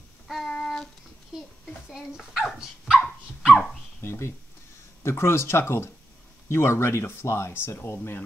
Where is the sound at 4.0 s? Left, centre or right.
Left.